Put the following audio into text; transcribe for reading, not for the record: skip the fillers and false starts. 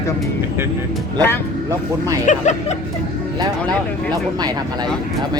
จะมี แล้วคุณใหม่ครับ แล้วคุณใหม่ทำอะไรทำไม